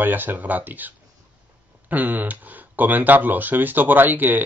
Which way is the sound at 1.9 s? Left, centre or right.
Right.